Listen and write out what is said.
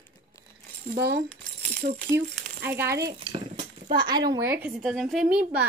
Bow. It's so cute. I got it, but I don't wear it because it doesn't fit me, but